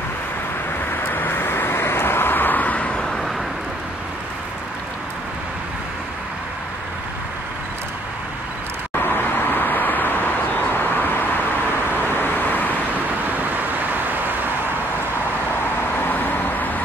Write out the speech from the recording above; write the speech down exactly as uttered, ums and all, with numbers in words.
(no speech)